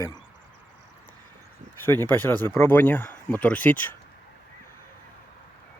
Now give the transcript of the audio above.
Сьогодні перший раз випробування, Мотор Січ.